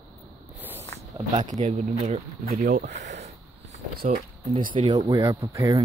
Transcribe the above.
I'm back again with another video. So in this video we are preparing.